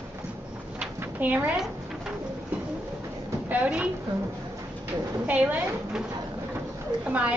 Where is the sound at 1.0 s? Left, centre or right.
Right.